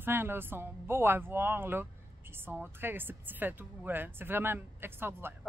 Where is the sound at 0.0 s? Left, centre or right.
Right.